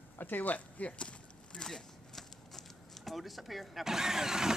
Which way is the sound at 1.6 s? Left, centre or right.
Centre.